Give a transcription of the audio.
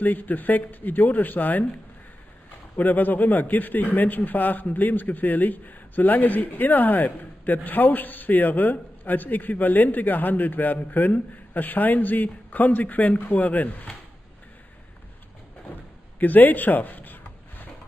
Defekt, idiotisch sein oder was auch immer, giftig, menschenverachtend, lebensgefährlich, solange sie innerhalb der Tauschsphäre als Äquivalente gehandelt werden können, erscheinen sie konsequent kohärent. Gesellschaft.